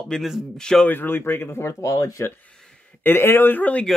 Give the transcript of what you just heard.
I mean, this show is really breaking the fourth wall and shit. And it was really good.